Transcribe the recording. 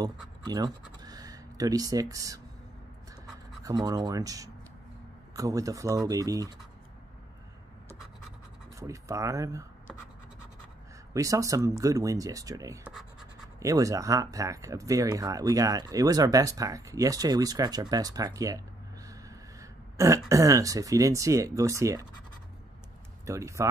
You know? 36. Come on, orange. Go with the flow, baby. 45. We saw some good wins yesterday. It was a hot pack, a very hot. It was our best pack. Yesterday we scratched our best pack yet. So if you didn't see it, go see it. 35.